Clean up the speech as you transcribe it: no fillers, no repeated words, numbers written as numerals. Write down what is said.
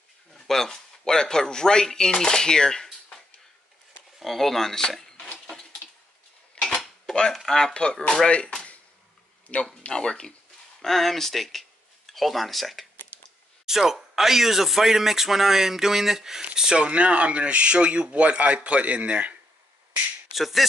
Well, what I put right in here. Oh, hold on a second. What I put right... Nope, not working. My mistake. Hold on a sec. So, I use a Vitamix when I am doing this. So now I'm going to show you what I put in there. So this